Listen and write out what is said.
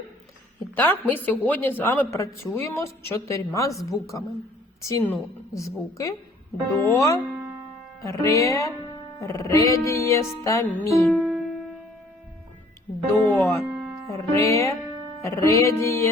І так, ми сьогодні з вами працюємо з чотирма звуками. Ці звуки до, ре, ре дієз та мі. До, ре, ре дієз.